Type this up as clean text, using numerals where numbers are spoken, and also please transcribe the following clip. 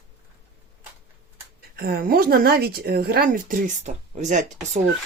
Можна навіть грамів 300 взяти солодкого.